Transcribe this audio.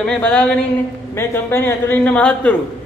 මේ බලාගෙන ඉන්නේ මේ කම්පැනි ඇතුලේ ඉන්න මහත්තුරු.